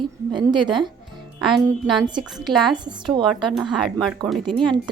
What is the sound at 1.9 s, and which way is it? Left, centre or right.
Speech, centre.